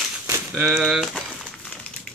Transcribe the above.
That.